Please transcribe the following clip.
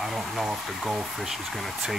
I don't know if the goldfish is gonna take.